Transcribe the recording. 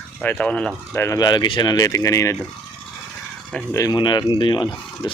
Kahit ako na lang dahil naglalagay siya ng letting kanina doon. Ay, dahil muna natin doon yung ano. Doon.